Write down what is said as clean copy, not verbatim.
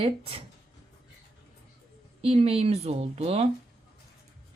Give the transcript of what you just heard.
Evet. İlmeğimiz oldu.